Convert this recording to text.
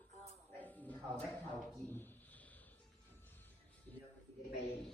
ไปกินข้าวไปข้าวกิน เดี๋ยวก็สิได้ไป